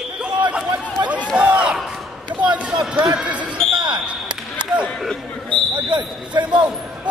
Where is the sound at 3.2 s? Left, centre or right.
Centre.